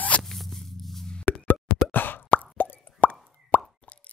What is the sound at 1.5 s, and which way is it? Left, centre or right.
Plop, left.